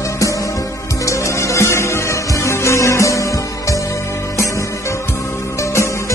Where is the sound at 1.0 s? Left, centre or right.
Left.